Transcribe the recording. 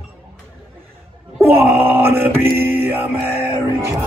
Wanna be American.